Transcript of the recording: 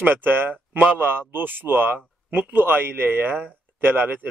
Kısmete, mala, dostluğa, mutlu aileye delalet.